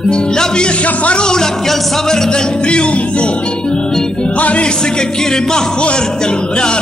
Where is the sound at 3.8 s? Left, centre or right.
Centre.